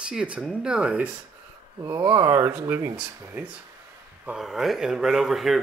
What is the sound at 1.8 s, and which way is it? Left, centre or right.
Speech, right.